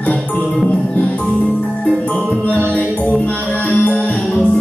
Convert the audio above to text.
Aduh wong ayu mung welingku marang.